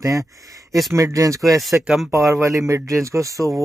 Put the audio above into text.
हैं इस mid range को, इससे कम पावर वाली मिड रेंज को, सो वो।